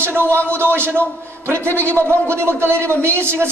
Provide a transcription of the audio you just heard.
ꯑꯣꯏꯁꯅꯨ, ꯋꯥꯉꯨꯗ ꯑꯣꯏꯁꯅꯨ, ꯄ꯭ꯔꯤꯊꯤꯕꯤꯒꯤ ꯃꯐꯝ ꯈꯨꯗꯤꯡꯃꯛꯇ ꯂꯩꯔꯤꯕ ꯃꯤꯁꯤꯡ ꯑꯁꯤ꯫